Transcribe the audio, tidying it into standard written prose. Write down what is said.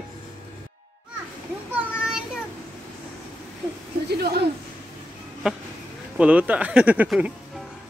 Jumpa orang tu. Baca doa. Hah? Kepala otak.